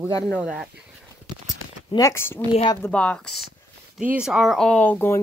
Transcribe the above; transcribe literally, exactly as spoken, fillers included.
We gotta know that. Next, we have the box. These are all going